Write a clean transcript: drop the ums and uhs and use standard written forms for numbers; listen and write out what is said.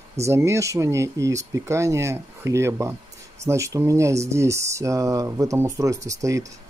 Замешивание и испекание хлеба. Значит, у меня здесь в этом устройстве стоит